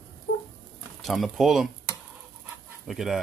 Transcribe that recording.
Time to pull them. Look at that.